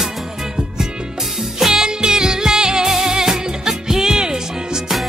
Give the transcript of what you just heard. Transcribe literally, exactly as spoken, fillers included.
Candyland appears each time.